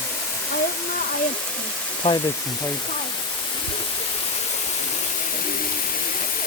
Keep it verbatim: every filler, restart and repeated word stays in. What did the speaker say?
Ayıp mı ayıp mı? Kaybetsin, kaybetsin. Hayır.